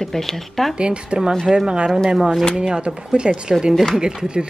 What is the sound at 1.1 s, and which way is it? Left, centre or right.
Speech, right.